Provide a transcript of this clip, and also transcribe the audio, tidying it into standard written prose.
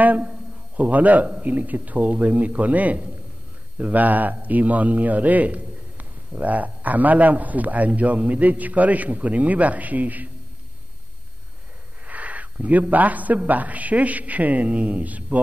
خب حالا اینی که توبه می‌کنه و ایمان میاره و عملم خوب انجام می‌ده، چیکارش می‌کنی؟ میبخشیش؟ می‌گه بحث بخشش که نیست.